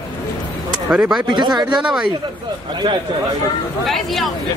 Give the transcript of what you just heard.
अरे भाई पीछे साइड जाना भाई। अच्छा।